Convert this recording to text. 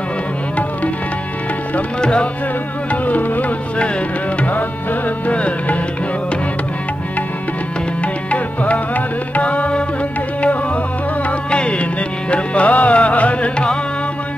समरथ गुरु सिर हथ धरियो, कीनी कृपा हर नाम दियो, कीनी कृपा हर नाम।